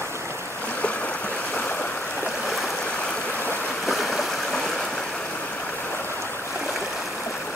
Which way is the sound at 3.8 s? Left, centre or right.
Centre.